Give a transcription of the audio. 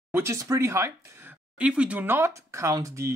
which is pretty high. If we do not count the